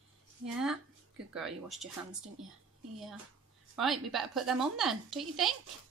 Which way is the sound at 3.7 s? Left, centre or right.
Centre.